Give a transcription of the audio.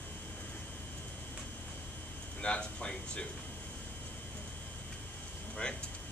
And that's plane 2. Right?